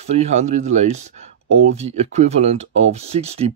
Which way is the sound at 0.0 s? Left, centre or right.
Right.